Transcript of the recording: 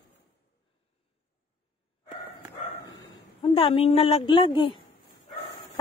Ang daming nalaglag eh.